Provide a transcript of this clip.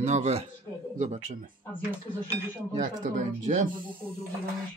Nowe. Zobaczymy, jak to będzie.